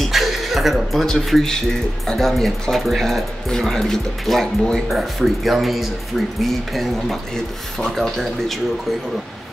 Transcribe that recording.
I got a bunch of free shit. I got me a clapper hat. You know, I had to get the black boy. I got free gummies and free weed pen. I'm about to hit the fuck out that bitch real quick. Hold on.